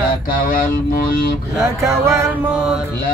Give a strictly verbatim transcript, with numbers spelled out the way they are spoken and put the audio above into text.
Laka wal mulk. Laka wal mulk.